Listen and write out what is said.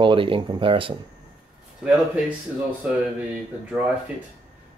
Quality in comparison. So the other piece is also the Dri-FIT.